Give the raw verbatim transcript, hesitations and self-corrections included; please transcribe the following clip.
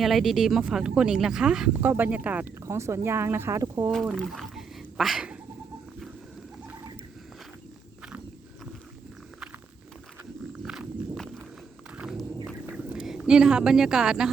อะไรดีๆ มาฝากทุกคนอีกนะคะ ก็บรรยากาศของสวนยางนะคะ ทุกคน ไป นี่นะคะ บรรยากาศนะคะ